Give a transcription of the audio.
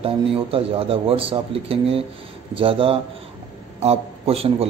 Time नहीं होता। ज़्यादा वर्ड्स आप लिखेंगे, ज़्यादा आप क्वेश्चन को।